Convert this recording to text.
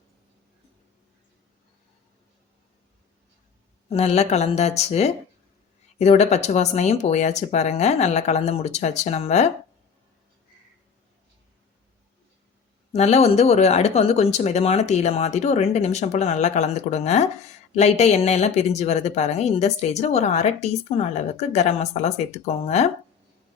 நல்லா கலந்தாச்சு. இதோட பச்சை வாசனையும் போயாச்சு பாருங்கள். நல்லா கலந்து முடிச்சாச்சு. நம்ம நல்லா வந்து ஒரு அடுப்பை வந்து கொஞ்சம் மிதமான தீயில மாற்றிட்டு ஒரு 2 நிமிஷம் போல் நல்லா கலந்து கொடுங்க. லைட்டாக எண்ணெயெல்லாம் பிரிஞ்சு வருது பாருங்கள். இந்த ஸ்டேஜில் ஒரு அரை டீஸ்பூன் அளவுக்கு கரம் மசாலா சேர்த்துக்கோங்க.